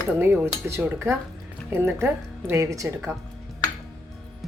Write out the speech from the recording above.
ഒന്ന് യോജിപ്പിച്ച് കൊടുക്കുക. എന്നിട്ട് വേവിച്ചെടുക്കാം.